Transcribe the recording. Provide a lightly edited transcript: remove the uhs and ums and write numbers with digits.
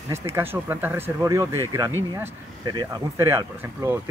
En este caso, plantas reservorio de gramíneas, algún cereal, por ejemplo,